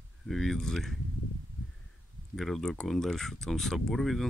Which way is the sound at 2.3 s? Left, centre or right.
Centre.